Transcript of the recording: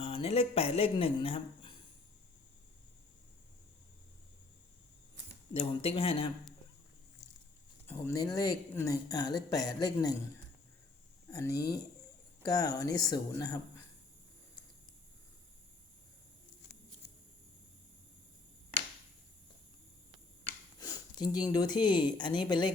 เน้นเลข8เลข1นะครับ เดี๋ยวผมติ๊กไว้ให้นะครับ ผมเน้นเลข1เลข8เลข1อันนี้9อันนี้0นะครับ จริงๆดูที่อันนี้เป็นเลข